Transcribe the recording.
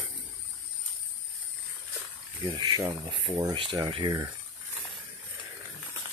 Get a shot of the forest out here.